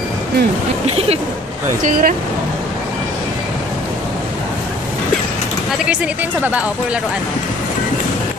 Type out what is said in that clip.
Nice. Tsura. Ate Christine, ito yung sa baba, oh. Puro laruan, oh.